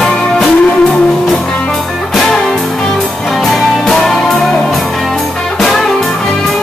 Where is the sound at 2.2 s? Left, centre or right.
Centre.